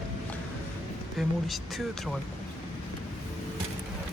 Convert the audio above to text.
메모리 시트 들어가 있고.